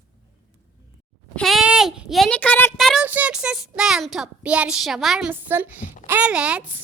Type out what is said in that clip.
Hey, yeni karakter olsun yoksa zıplayan top. Bir yarışa var mısın? Evet.